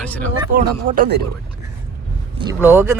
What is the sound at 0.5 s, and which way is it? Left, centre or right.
Speech, right.